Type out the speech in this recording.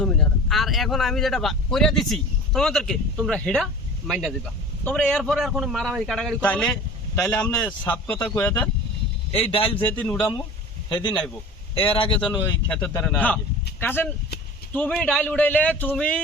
জমিনার। আর এখন আমি যেটা করিয়া দিছি তোমাদেরকে, তোমরা হেডা মাইন্ডা দিবা। তোমরা এরপরে আর কোনো মারামারি কাটাকাটি করবে না। তাইলে আপনি সাপ কথা কইয়া দেন, এই ডাইল যেদিন উড়ামু সেদিন আইব, এর আগে যেন ওই ক্ষেতের দ্বারা না হ্যাঁ, আইয়ে। কাসেম তুমি ডাইল উড়াইলে তুমি।